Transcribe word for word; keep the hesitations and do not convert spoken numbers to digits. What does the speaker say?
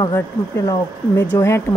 मगर में जो है।